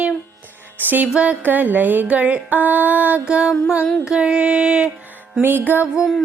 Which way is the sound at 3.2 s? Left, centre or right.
Centre.